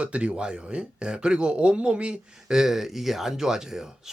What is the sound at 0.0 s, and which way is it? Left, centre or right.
Speech, right.